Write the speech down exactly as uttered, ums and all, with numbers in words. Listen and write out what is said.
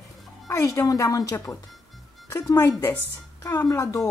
Aici de unde am început. Cât mai des, cam la două.